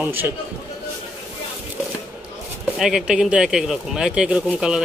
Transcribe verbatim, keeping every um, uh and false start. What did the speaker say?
Shape, এক একটা কিন্তু এক এক রকম, এক এক রকম কালার।